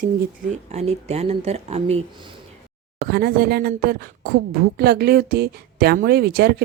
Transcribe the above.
घेतली आणि त्यानंतर आम्ही दवाखाना झाल्यानंतर खूप भूक लागली होती, त्यामुळे विचार केला.